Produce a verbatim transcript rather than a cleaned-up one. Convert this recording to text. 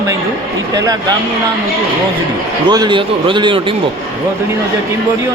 બાંધ્યું. એ પહેલાં ગામનું નામ હતું રોજડી. રોજડી હતું, રોજડીનો ટીંબો. રોજડીનો જે ટીંબો રહ્યો.